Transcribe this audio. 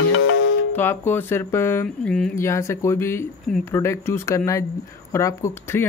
है। तो आपको सिर्फ यहाँ से कोई भी प्रोडक्ट चूज़ करना है और आपको 300।